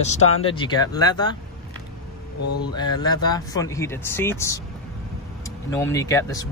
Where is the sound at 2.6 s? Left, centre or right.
Centre.